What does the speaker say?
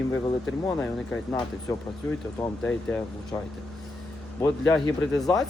Їм вивели термона, і вони кажуть: "Нате, все, працюйте, то вам те і те влучайте". Бо для гібридизації.